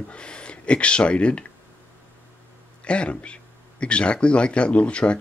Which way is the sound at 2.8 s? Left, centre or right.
Left.